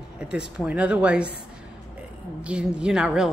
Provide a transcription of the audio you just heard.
at this point. Otherwise, you're not real.